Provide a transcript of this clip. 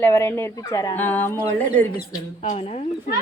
ఎవరైనా నేర్పించారా? అమ్మ వాళ్ళే నేర్పిస్తారు. అవునా?